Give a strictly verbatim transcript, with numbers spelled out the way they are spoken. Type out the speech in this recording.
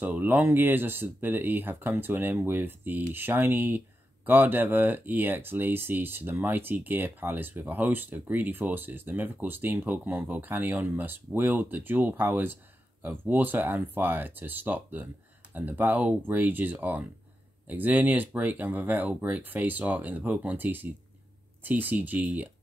So long years of stability have come to an end with the shiny Gardevoir E X lays siege to the mighty Gear Palace with a host of greedy forces. The mythical steam Pokemon Volcanion must wield the dual powers of water and fire to stop them, and the battle rages on. Xerneas Break and Yveltal Break face off in the Pokemon T C, T C G.